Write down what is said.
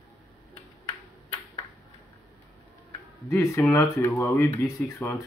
This is similar to a Huawei B612.